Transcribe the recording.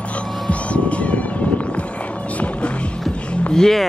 Yeah.